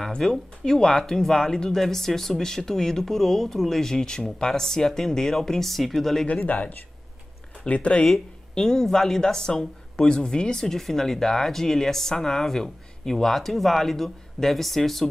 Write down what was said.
E o ato inválido deve ser substituído por outro legítimo para se atender ao princípio da legalidade. Letra E, invalidação, pois o vício de finalidade ele é sanável e o ato inválido deve ser